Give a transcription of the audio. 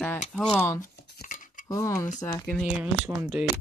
Right, hold on. Hold on a second here. I'm just going to do.